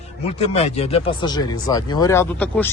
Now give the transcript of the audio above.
Мультимедіа для пасажирів заднього ряду також.